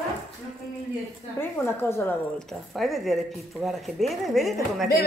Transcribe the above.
Una coniglietta. Prima una cosa alla volta. Fai vedere Pippo, guarda che bene, vedete com'è che